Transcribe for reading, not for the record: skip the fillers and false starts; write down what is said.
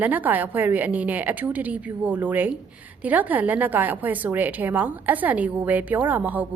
လက်နက်ကိုင်အဖွဲ့တွေအနေနဲ့အထူးသတိပြုဖို့လိုတယ်။ဒေသခံလက်နက်ကိုင်အဖွဲ့ဆိုတဲ့အထဲမှာ SNA ကိုပဲပြောတာမဟုတ်ဘူး။